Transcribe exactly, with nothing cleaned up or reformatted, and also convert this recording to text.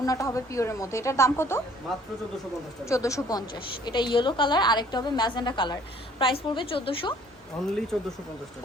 ওড়নাটা হবে পিওরের মধ্যে। এটার দাম কত? মাত্র চোদ্দশো পঞ্চাশ টাকা। চোদ্দশো পঞ্চাশ। এটা ইয়েলো কালার, আরেকটা হবে magenta colour. Price পড়বে চোদ্দশো, অনলি চোদ্দশো পঞ্চাশ টাকা।